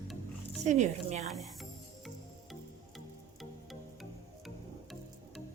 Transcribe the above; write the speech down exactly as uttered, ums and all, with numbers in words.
Seviyorum yani.